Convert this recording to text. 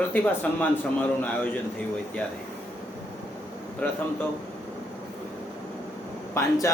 પ્રતિભા સન્માન સમારોહનું આયોજન થયું હોય ત્યારે પ્રથમ તો પાંચાલ.